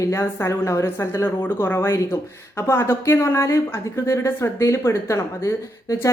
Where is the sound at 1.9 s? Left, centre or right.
Left.